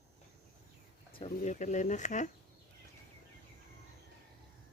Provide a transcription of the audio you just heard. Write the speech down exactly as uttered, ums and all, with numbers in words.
ชมวิวกันเลยนะคะ